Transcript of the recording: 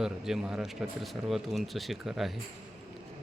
जे महाराष्ट्रातील सर्वात उंच शिखर आहे.